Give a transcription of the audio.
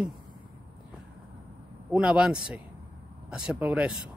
Un avance hacia el progreso.